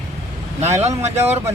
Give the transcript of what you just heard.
Nylon मांजावर.